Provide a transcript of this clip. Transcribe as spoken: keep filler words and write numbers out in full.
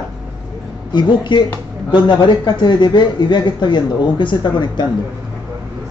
Y busque donde aparezca H T T P y vea qué está viendo o con qué se está conectando.